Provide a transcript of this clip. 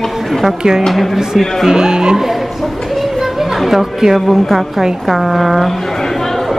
Tokyo University, Tokyo Bunka Kaikan.